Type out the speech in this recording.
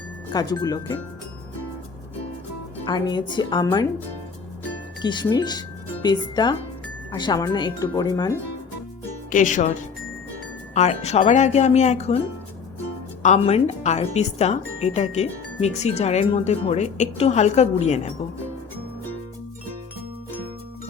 কাজুগুলোকে। আর নিয়েছি আমন্ড, কিশমিশ, পিস্তা আর সামান্য একটু পরিমাণ কেশর। আর সবার আগে আমি এখন আমন্ড আর পিস্তা এটাকে মিক্সি জারের মধ্যে ভরে একটু হালকা গুঁড়িয়ে নেব।